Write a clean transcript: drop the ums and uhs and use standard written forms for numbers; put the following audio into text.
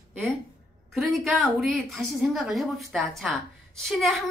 예? 그러니까 우리 다시 생각을 해봅시다. 자, 신의